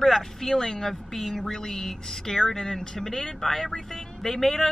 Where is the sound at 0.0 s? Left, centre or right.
Centre.